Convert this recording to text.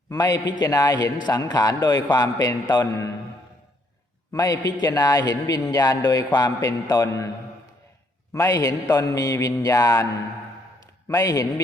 ไม่พิจารณาเห็นสังขารโดยความเป็นตน ไม่พิจารณาเห็นวิญญาณโดยความเป็นตน ไม่เห็นตนมีวิญญาณ ไม่เห็น